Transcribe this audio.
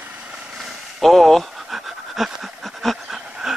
Oh.